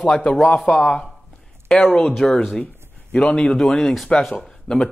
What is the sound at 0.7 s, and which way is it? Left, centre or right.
Speech, left.